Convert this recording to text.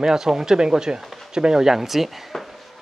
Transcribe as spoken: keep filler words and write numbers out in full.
我们要从这边过去，这边有养鸡。